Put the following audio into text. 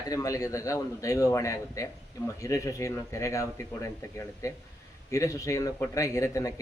ರಾತ್ರಿ ಮಲಗಿದಾಗ ಒಂದು ದೈವವಾಣಿ ಆಗುತ್ತೆ, ನಿಮ್ಮ ಹಿರಿಯ ಸೊಸೆಯನ್ನು ಕೆರೆಗಾವತಿ ಕೊಡು ಅಂತ ಕೇಳುತ್ತೆ. ಹಿರಿಯ ಸೊಸೆಯನ್ನು ಕೊಟ್ಟರೆ ಹಿರಿತನಕ್ಕೆ.